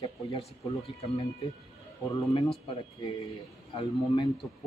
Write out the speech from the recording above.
Apoyar psicológicamente, por lo menos para que al momento.